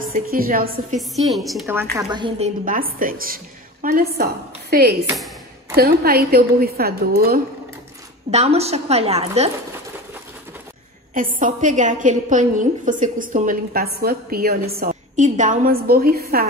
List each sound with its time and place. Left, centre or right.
0.1 s a woman's voice: right
0.9 s a woman's voice: centre
2.0 s a woman's voice: centre; by 4.9 s right
5.0 s a woman's voice: centre
5.8 s a woman's voice: right
8.3 s a woman's voice: right
11.1 s a woman's voice: right